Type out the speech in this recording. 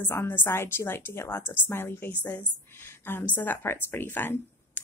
On the side, she liked to get lots of smiley faces. So that part's pretty fun.